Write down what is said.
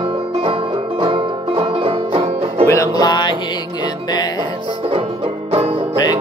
When I'm lying in bed.